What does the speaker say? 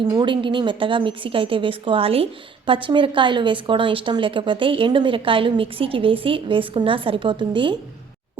మూడింటిని మెత్తగా మిక్సీకి అయితే వేసుకోవాలి. పచ్చిమిరపకాయలు వేసుకోవడం ఇష్టం లేకపోతే ఎండు మిరపకాయలు మిక్సీకి వేసి వేసుకున్నా సరిపోతుంది.